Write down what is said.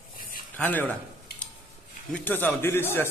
खानु एउटा मिठो छ, डिलिसियस।